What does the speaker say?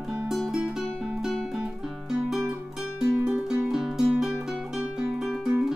(no speech)